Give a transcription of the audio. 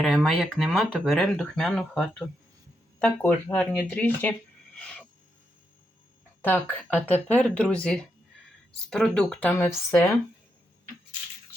Беремо, а як нема, то беремо духмяну хату. Також гарні дріжджі. Так, а тепер, друзі, з продуктами все.